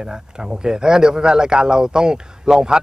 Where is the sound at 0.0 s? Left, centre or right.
Right.